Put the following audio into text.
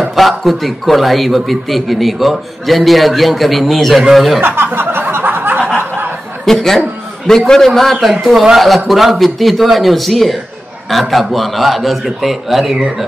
Apak kutiko lai bapitih kini ko, jan diagiahan ka bini sadonyo. Ya kan? Beko dek ma tantu awak lah kurang pitih tu awak nyo usia. Ah, tabuang awak ado saketek, lah di ibu tu.